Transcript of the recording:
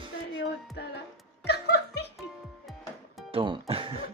二人おったら。ドン。